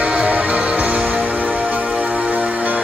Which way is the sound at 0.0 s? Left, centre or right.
Right.